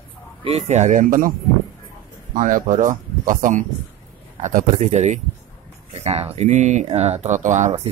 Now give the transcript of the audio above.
Ini seharian penuh Malioboro kosong atau bersih dari PKL. Ini trotoar.